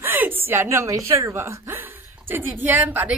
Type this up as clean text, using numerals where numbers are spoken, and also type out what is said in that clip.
闲着没事儿吧。这几天把这。